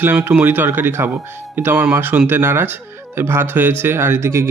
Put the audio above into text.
একটু মুড়ি তরকারি খাবো, কিন্তু আমার মা শুনতে নারাজ, তাই ভাত হয়েছে। আর এদিকে।